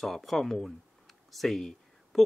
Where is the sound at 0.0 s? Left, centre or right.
Centre.